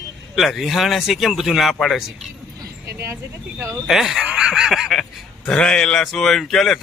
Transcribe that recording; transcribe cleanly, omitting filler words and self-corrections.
એટલે રિહાણા છે, કેમ બધું ના પાડે છે? એને આજે નથી ખાવું. હે, ધરાયેલા શું એમ કયો ને.